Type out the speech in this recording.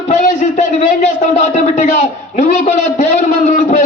ప్రవేశిస్తే నువ్వేం చేస్తావు? ఆటోమేటిక్ గా నువ్వు కూడా దేవుని మందిరంలో.